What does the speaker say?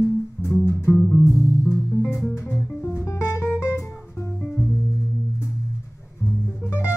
(no speech)